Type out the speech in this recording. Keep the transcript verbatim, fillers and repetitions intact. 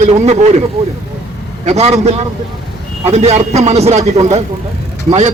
ഒന്ന് പോലും യഥാർത്ഥത്തിൽ അതിന്റെ അർത്ഥം മനസ്സിലാക്കിക്കൊണ്ട് നയ.